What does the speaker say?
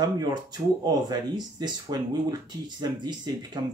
Your two ovaries. This one we will teach them this, they become.